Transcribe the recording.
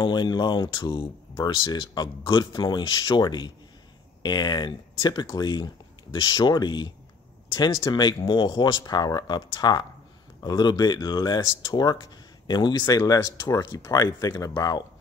Flowing long tube versus a good flowing shorty. And typically the shorty tends to make more horsepower up top, a little bit less torque. And when we say less torque, you're probably thinking about